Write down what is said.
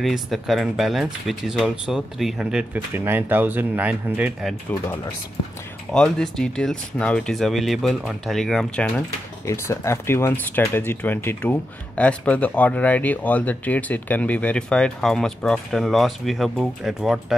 Is the current balance, which is also $359,902. All these details now it is available on Telegram channel. It's FT1 strategy 22. As per the order ID, all the trades it can be verified, how much profit and loss we have booked, at what time.